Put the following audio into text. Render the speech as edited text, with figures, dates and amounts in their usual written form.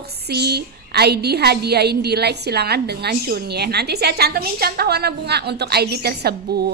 Si ID hadiahin di like silangan dengan Cunye. Nanti saya cantumin contoh warna bunga untuk ID tersebut.